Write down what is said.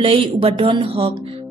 Blei uba don hok.